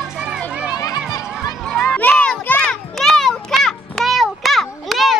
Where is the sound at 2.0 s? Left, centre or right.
Left.